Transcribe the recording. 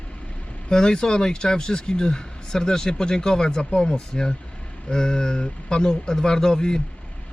No i co? No i chciałem wszystkim serdecznie podziękować za pomoc, nie? Panu Edwardowi.